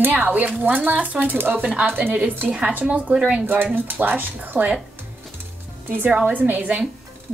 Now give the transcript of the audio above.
Now, we have one last one to open up, and it is the Hatchimals Glittering Garden Plush Clip. These are always amazing.